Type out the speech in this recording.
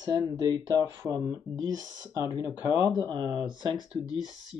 Send data from this Arduino card thanks to this